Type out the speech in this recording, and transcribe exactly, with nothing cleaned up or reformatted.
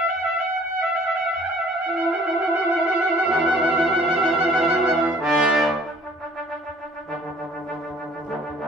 (no speech)